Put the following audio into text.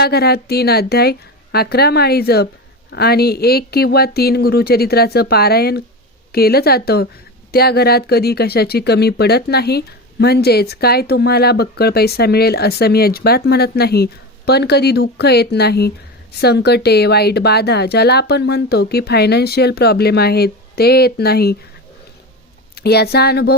घरात 3 अध्याय, 11 माळी जप आणि 1 किंवा 3 गुरुचरित्राचं पारायण केलं जातं, त्या घरात कधी कशाची कमी पडत नाही. म्हणजेच काय तुम्हाला बक्कळ पैसा मिळेल असं मी अजिबात म्हणत नाही, पण कधी दुःख येत नाही. संकटे, वाईट बाधा, ज्याला आपण म्हणतो की फायनान्शियल प्रॉब्लेम आहेत, ते येत नाही. याचा अनुभव.